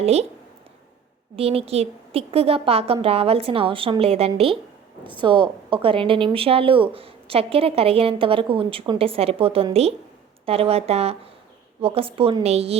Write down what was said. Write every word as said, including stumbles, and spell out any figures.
దీనికి తిక్కుగా పాకం రావాల్సిన అవసరం లేదండి. సో ఒక రెండు నిమిషాలు చక్కెర కరిగినంత వరకు ఉంచుకుంటే సరిపోతుంది. తర్వాత ఒక స్పూన్ నెయ్యి.